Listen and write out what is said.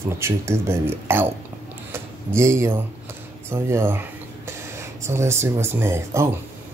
Gonna trick this baby out. Yeah. So yeah. So let's see what's next. Oh.